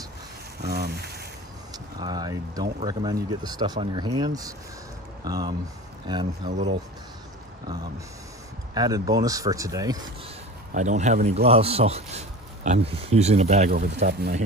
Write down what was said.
I don't recommend you get the stuff on your hands. And a little added bonus for today, I don't have any gloves, so I'm using a bag over the top of my